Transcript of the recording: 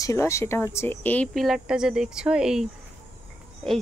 ছিল, সেটা হচ্ছে এই পিলারটা যে দেখছো, এই।